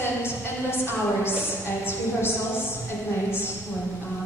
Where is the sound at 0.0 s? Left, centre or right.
Left.